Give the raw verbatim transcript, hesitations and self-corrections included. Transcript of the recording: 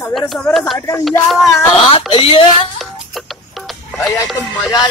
सवेरे सवेरे साठ का मिल जाएगा यार। हाँ सही है भाई, आज तो मजा।